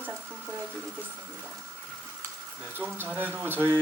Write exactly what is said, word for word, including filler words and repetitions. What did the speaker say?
작품 보여드리겠습니다. 네, 조금 전에도 저희.